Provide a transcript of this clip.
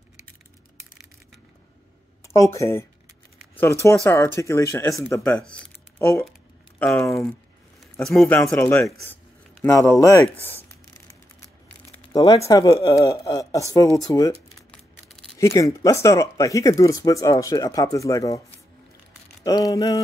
Okay. So the torso articulation isn't the best. Oh, let's move down to the legs. Now the legs. The legs have a swivel to it. He can, let's start off, like he can do the splits. Oh shit, I popped his leg off. Oh no.